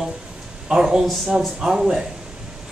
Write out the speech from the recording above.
Our own selves our way.